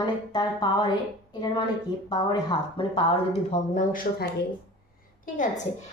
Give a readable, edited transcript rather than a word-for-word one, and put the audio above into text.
মানে তার পাওয়ারে, এটার মানে কি? পাওয়ারে হাফ, মানে পাওয়ারে যদি ভগ্নাংশ থাকে, ঠিক আছে।